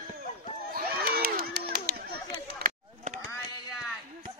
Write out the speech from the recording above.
Ай-яй-яй.